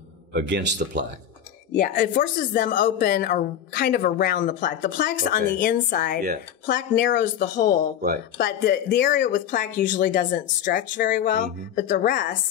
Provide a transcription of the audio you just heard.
against the plaque. Yeah, it forces them open or kind of around the plaque. The plaque's on the inside. Yeah. Plaque narrows the hole. Right. But the area with plaque usually doesn't stretch very well. But the rest.